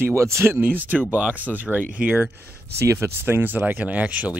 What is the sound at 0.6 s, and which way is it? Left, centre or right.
Speech, right.